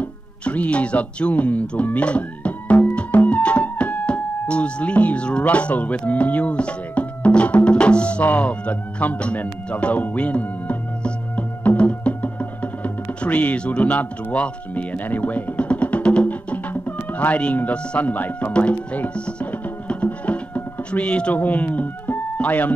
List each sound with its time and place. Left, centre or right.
0.0 s insect: left
17.2 s speech: left